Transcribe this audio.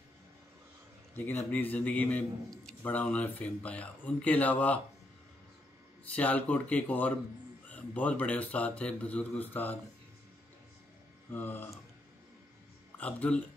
लेकिन अपनी ज़िंदगी में बड़ा उन्होंने फेम पाया। उनके अलावा सियालकोट के एक और बहुत बड़े उस्ताद थे, बुज़ुर्ग उस्ताद अब्दुल।